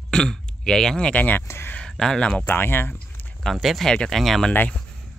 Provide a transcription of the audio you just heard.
Rễ gắn nha cả nhà. Đó là một loại ha. Còn tiếp theo cho cả nhà mình đây.